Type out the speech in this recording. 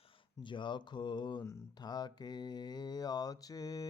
যখন থাকে অচেতন।